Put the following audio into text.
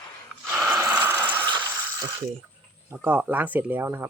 โอเค แล้วก็ล้างเสร็จแล้วนะครับ